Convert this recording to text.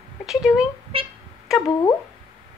What you doing? Peekaboo.